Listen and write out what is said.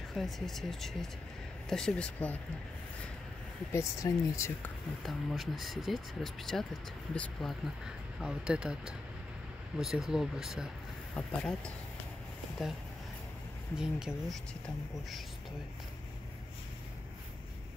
Хотите учить. Это все бесплатно. И 5 страничек. Вот там можно сидеть, распечатать бесплатно. А вот этот возле глобуса аппарат, туда деньги ложите, там больше стоит.